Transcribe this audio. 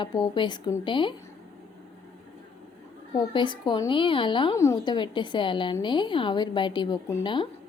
పోపు వేసుకుంటే పోపు వేసుకొని అలా మూత పెట్టేసేయాలండి, ఆవిరి బయటికి పోకుండా.